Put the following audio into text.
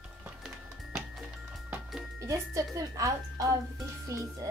We just took them out of the freezer.